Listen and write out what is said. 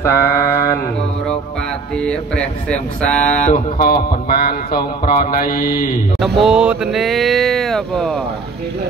សាន គោរពបាទាព្រះសៀមខ្សា ទោះខុសប៉ុន្មានសូមប្រណី នមោទនាបង។